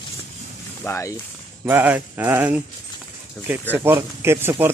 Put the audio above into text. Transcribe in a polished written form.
Bye. Bye. And keep support, keep support.